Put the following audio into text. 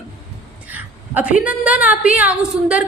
અભિનંદન આપી આવું સુંદર.